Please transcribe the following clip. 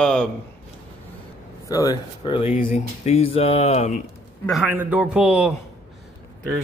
Fairly easy. These behind the door pull, there's